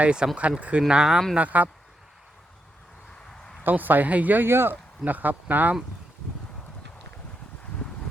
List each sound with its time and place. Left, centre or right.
0.0 s speech: centre
1.4 s speech: right
3.6 s speech: right
4.4 s speech: right